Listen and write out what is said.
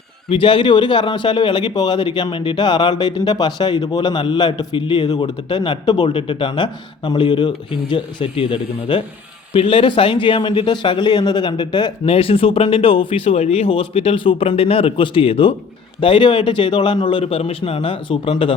വിജാഗിരി ഒരു കാരണവശാലും ഇളകി പോകാതിരിക്കാൻ വേണ്ടിയിട്ട് അറാൾഡൈറ്റിന്റെ പശ ഇതുപോലെ നല്ലതായിട്ട് ഫില്ല് ചെയ്ത് കൊടുത്തിട്ട് നട്ട് ബോൾട്ട് ഇട്ടിട്ടാണ് നമ്മൾ ഈ ഒരു ഹിഞ്ച് സെറ്റ് ചെയ്തെടുക്കുന്നത്. പിള്ളേർ സൈൻ ചെയ്യാൻ വേണ്ടിയിട്ട് സ്ട്രഗിൾ ചെയ്യുന്നത് കണ്ടിട്ട് നേഴ്സിംഗ് സൂപ്രണ്ടിന്റെ ഓഫീസ് വഴി ഹോസ്പിറ്റൽ സൂപ്രണ്ടിനെ റിക്വസ്റ്റ് ചെയ്തു. ധൈര്യമായിട്ട് ചെയ്തോളാനുള്ളൊരു പെർമിഷനാണ് സൂപ്രണ്ട്.